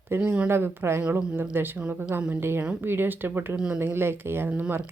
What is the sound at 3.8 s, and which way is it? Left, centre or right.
Speech, right.